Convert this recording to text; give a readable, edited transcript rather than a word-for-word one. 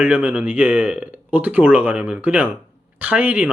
하려면은 이게 어떻게 올라가냐면 그냥 타일이나.